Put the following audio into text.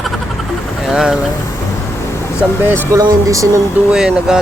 Ayan. Isang beses ko lang hindi sinundo eh.